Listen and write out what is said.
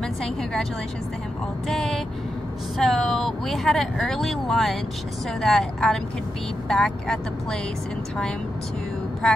Been saying congratulations to him all day. So we had an early lunch so that Adam could be back at the place in time to practice.